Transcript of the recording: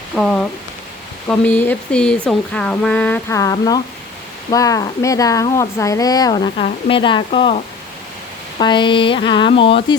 ก็มี FC ส่งข่าวมาถามเนาะ ว่าแม่ดาฮอดไสแล้วนะคะ แม่ดาก็ไปหาหมอที่